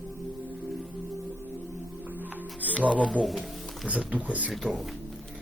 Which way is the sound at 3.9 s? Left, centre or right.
Right.